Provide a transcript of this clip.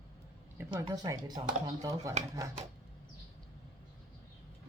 เดี๋ยวพลอยก็ใส่ไป2ช้อนโต๊ะก่อนนะคะ